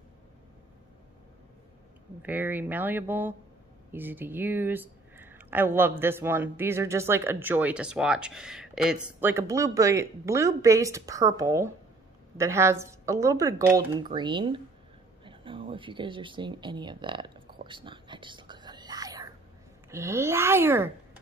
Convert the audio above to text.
Very malleable, easy to use. I love this one. These are just like a joy to swatch. It's like a blue-based purple that has a little bit of gold and green. I don't know if you guys are seeing any of that. Of course not. I just look like a liar. Liar!